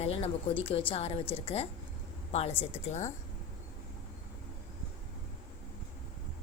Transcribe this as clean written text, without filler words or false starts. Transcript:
நம்ம கொதிக்க வச்சு ஆற வச்சுருக்க பாலை சேர்த்துக்கலாம்.